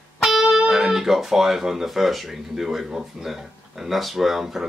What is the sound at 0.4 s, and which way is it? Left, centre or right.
Speech, centre.